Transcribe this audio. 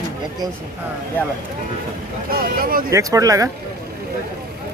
81. एक्सपोर्टला का?